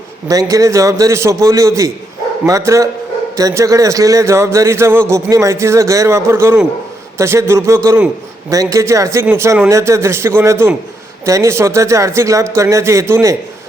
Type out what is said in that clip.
बँकेने जबाबदारी सोपवली होती. मात्र त्यांच्याकडे असलेल्या जबाबदारीचा व गोपनीय माहितीचा गैरवापर करून तसेच दुरुपयोग करून बँकेचे आर्थिक नुकसान होण्याच्या दृष्टिकोनातून त्यांनी स्वतःचे आर्थिक लाभ करण्याच्या हेतूने.